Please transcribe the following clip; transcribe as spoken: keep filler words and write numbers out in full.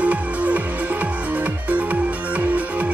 (no speech)